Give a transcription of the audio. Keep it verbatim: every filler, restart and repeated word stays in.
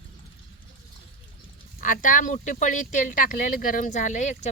आता मोठी पळी तेल टाकलेलं गरम झालं, एक.